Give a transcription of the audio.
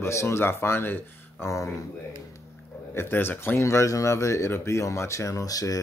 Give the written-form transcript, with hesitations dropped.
But as soon as I find it, if there's a clean version of it, it'll be on my channel. Shit.